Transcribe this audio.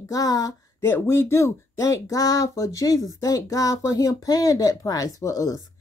God that we do. Thank God for Jesus. Thank God for him paying that price for us.